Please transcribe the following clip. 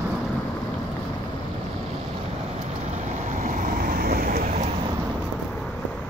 (no speech)